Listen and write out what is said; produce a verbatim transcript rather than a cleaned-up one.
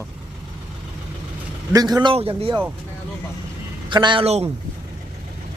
ดึงข้างนอกอย่างเดียว ข้างในเอาลง